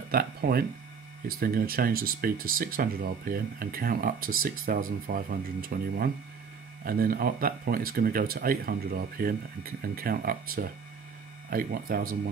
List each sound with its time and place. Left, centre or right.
0.1 s speech: right